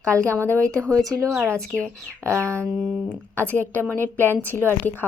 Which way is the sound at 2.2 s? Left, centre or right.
Right.